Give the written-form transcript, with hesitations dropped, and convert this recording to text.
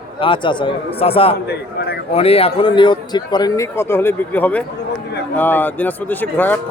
আচ্ছা আচ্ছা চাচা, উনি এখনো নিয়ত ঠিক করেননি কত হলে বিক্রি হবে। দিনাজপুর দেশে ঘোড়াঘাট।